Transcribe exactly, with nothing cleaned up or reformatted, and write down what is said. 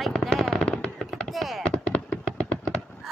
Like that. Look at that.